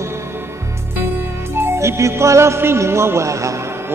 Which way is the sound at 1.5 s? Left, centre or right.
Right.